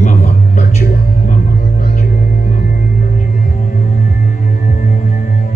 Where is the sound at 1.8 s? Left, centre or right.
Left.